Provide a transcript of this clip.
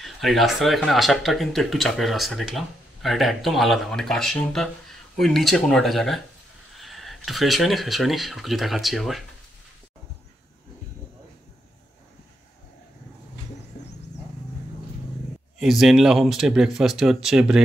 আর এই রাস্তাটা এখানে আসারটা কিন্তু একটু চাপের রাস্তা দেখলাম, আর এটা একদম আলাদা, মানে কার্শিয়ংটা ওই নিচে কোনো একটা জায়গায়। একটু ফ্রেশ হয়নি, সব কিছু দেখাচ্ছি আবার। এই জেনলা হোমস্টে ব্রেকফাস্টে হচ্ছে ব্রেড।